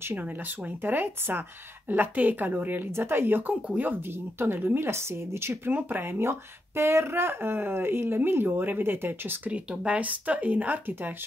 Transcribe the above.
Nella sua interezza. La teca l'ho realizzata io, con cui ho vinto nel 2016 il primo premio per il migliore, vedete c'è scritto Best in Architecture.